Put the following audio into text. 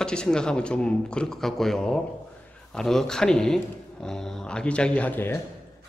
같이 생각하면 좀 그럴 것 같고요. 아늑하니 아기자기하게.